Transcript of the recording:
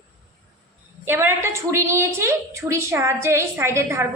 এবার একটা ছুরি নিয়েছি, ছুরির সাহায্যে এই সাইডের ধারগুলো।